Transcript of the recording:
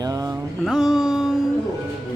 안녕.